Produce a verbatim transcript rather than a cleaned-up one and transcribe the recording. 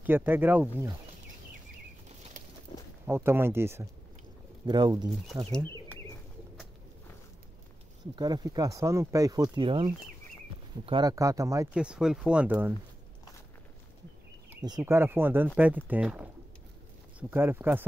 Aqui até graudinho, ó. Olha o tamanho desse, ó. Graudinho, tá vendo? Se o cara ficar só no pé e for tirando, o cara cata mais do que se ele for andando. E se o cara for andando, perde tempo. Se o cara ficar só